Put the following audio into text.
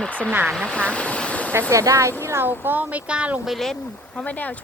นุกสนานนะคะ แต่เสียดายที่เราก็ไม่กล้าลงไปเล่น เพราะไม่ได้เอา